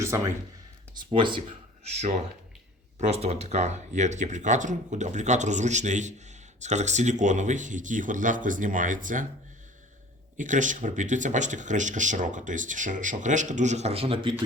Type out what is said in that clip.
Самий спосіб, що просто от така є такий аплікатор. Аплікатор зручний, скажімо так, силіконовий, який хоч легко знімається. І кришечка пропітується. Бачите, яка кришечка широка. Тобто, що кришка дуже хорошо напітує.